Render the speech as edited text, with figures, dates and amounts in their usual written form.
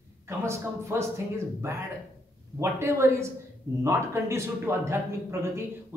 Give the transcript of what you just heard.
Come as come, first thing is bad. Whatever is not conducive to Adhyatmik Pragati,